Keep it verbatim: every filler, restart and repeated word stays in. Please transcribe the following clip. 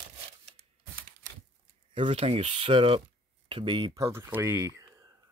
Everything is set up to be perfectly.